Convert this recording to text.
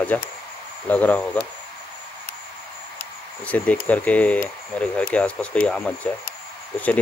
लग रहा होगा। इसे देख करके मेरे घर के आसपास कोई आ मत जाए। तो चलिए।